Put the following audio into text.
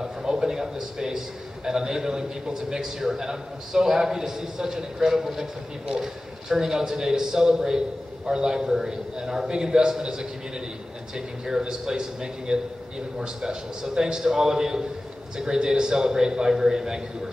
From opening up this space and enabling people to mix here. And I'm so happy to see such an incredible mix of people turning out today to celebrate our library and our big investment as a community and taking care of this place and making it even more special. So thanks to all of you. It's a great day to celebrate library in Vancouver.